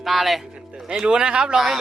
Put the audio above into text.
ตาอะไร ไม่รู้นะครับ เราไม่